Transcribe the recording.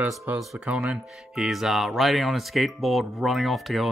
First pose for Conan. He's riding on his skateboard, running off to go